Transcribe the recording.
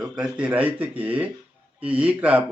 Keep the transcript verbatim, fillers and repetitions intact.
ప్రతి రైతుకి ఈ ఈ క్రాప్.